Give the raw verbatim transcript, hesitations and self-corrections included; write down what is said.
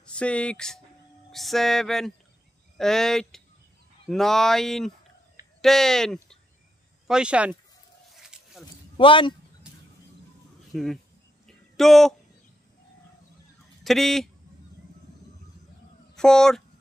Six, seven, eight, nine, ten. Position. One, two, three, four.